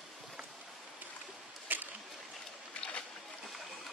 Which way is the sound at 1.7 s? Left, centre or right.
Right.